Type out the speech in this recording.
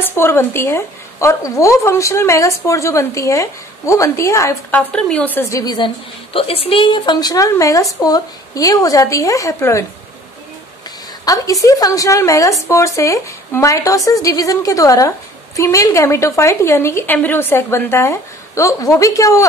Spore बनती है और वो फंक्शनल मेगास्पोर जो बनती है वो बनती है after meiosis division. तो इसलिए ये फंक्शनल मेगास्पोर ये हो जाती है हैप्लॉइड। अब इसी फंक्शनल मेगास्पोर से माइटोसिस डिवीजन के द्वारा फीमेल गैमेटोफाइट यानी कि एम्ब्रियो सैक बनता है। तो वो भी क्या होगा?